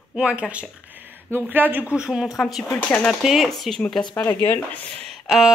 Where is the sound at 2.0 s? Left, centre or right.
Centre.